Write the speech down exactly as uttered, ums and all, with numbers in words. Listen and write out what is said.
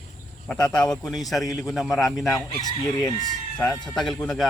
Matatawag ko na yung sarili ko na marami na akong experience. Sa, sa tagal ko nag